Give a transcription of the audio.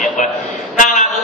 关。那。